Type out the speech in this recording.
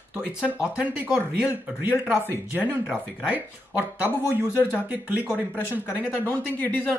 तो it's an authentic और real traffic, genuine traffic, right. और तब वो यूजर जाके क्लिक और इंप्रेशन करेंगे, तो I don't think it is.